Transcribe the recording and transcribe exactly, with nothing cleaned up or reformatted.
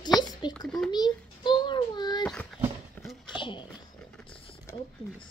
Despicable Me four one. Okay, let's open this.